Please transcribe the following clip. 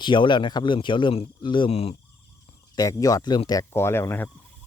ขียวแล้วนะครับ เริ่มเขียวเริ่ม แตกยอดเริ่มแตกกอแล้วนะครับ